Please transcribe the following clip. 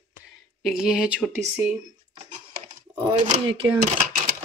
एक ये है छोटी सी, और भी है क्या?